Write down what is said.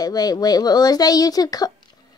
Wait, wait, was that YouTube?